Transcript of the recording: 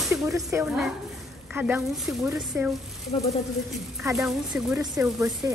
Segura o seu, né? Cada um segura o seu. Eu vou botar tudo aqui. Cada um segura o seu. Você.